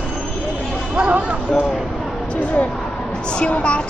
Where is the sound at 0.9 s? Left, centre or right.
Right.